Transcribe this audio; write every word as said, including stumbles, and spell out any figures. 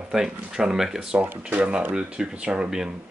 I think I'm trying to make it softer too. I'm not really too concerned with being